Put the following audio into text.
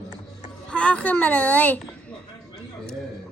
พ่อขึ้นมาเลย